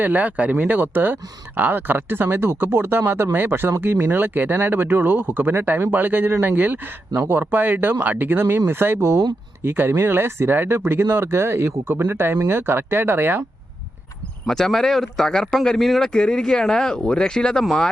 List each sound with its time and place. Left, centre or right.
0.0 s speech: right
9.6 s speech: right
14.4 s a man's voice: centre